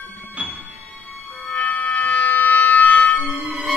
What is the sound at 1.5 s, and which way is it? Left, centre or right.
Music, left.